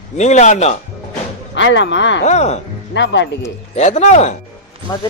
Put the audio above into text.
நீங்களே ஆடணும். ஆடலாமா? என்ன பாட்டுக்கு? எத்தனை?